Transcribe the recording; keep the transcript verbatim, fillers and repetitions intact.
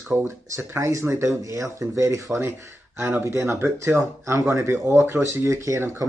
Called Surprisingly Down to Earth and very funny, and I'll be doing a book tour. I'm going to be all across the U K and I'm coming.